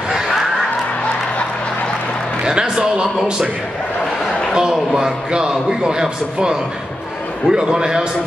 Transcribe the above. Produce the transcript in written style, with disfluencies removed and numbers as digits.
And that's all I'm gonna say. Oh my God, we're gonna have some fun. We are gonna have some